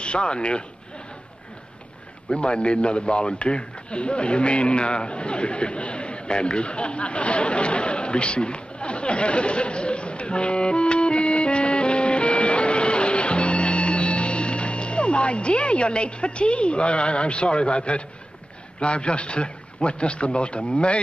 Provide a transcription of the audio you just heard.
Son, we might need another volunteer. You mean, Andrew? Be seated. Oh, my dear, you're late for tea. Well, I'm sorry about that. But I've just witnessed the most amazing...